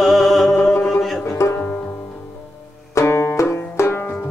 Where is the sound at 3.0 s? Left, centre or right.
Left.